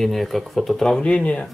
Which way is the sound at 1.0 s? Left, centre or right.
Left.